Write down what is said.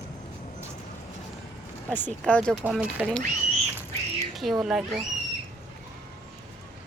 પછી કહેજો કોમેન્ટ કરીને કેવો લાગ્યો.